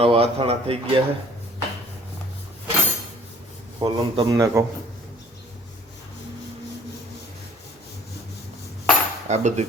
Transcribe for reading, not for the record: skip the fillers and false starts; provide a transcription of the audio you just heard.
આવા અથાણા થઈ ગયા છે. ખોલો ને તમને કહું. આ બધું.